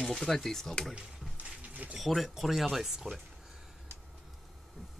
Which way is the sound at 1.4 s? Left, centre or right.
Right.